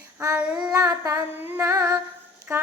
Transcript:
അല്ല തന്ന.